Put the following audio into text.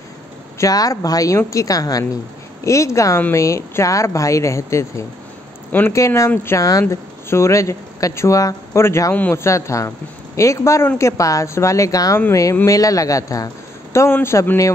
चार भाइयों की कहानी। एक गांव में चार भाई रहते थे। उनके नाम चांद, सूरज, कछुआ और झाऊ मूसा था। एक बार उनके पास वाले गांव में मेला लगा था, तो उन सब ने।